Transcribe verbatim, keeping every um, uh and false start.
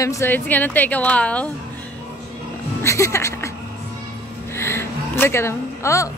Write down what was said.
So it's gonna take a while. Look at him. Oh.